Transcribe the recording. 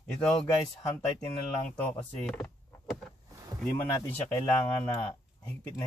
Ito guys, hand tighten na lang to kasi hindi man natin siya kailangan na higpit na.